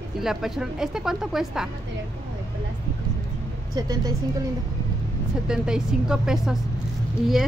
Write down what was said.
Y la pachurran. ¿Este cuánto cuesta? Material como de plástico. 75, linda. 75 pesos. Y